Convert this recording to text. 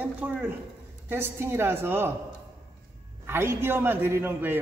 샘플 testing이라서 아이디어만 드리는 거예요.